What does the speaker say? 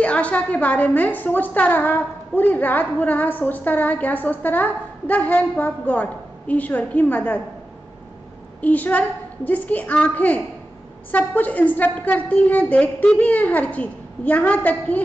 आशा के बारे में सोचता रहा। पूरी रात वो रहा, सोचता रहा। क्या सोचता रहा? The help of God, ईश्वर की मदद। ईश्वर जिसकी आंखें सब कुछ इंस्ट्रक्ट करती हैं, देखती भी हैं हर चीज़, यहाँ तक कि।